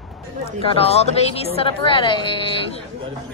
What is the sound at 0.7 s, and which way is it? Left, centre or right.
Speech, centre.